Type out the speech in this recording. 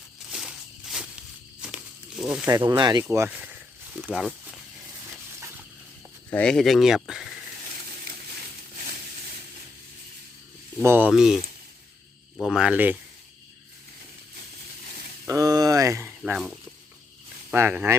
โอ้ใส่ทงหน้าดีกว่า หลัง ใส่ให้จะเงียบ บ่มี บ่มานเลย เอ้ยน้ำปลาก็หาย